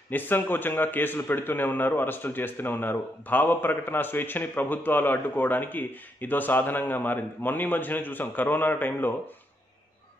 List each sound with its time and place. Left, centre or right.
0.1 s a man's voice: left